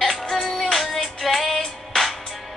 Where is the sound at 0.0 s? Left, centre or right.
Centre.